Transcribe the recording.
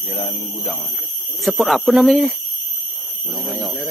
Jalan Gudang. Spot apa namanya ini? Gudang Mayok.